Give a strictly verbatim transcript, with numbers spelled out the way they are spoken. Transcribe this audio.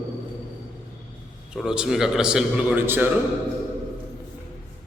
చూడవచ్చు. మీకు అక్కడ సెల్ఫ్లు కూడా ఇచ్చారు.